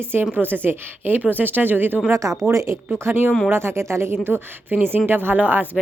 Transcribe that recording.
Same প্রসেসে। এই প্রসেসটা যদি তোমরা কাপড় একটুখানিও মোড়া থাকে তাহলে কিন্তু ফিনিশিংটা ভালো আসবে।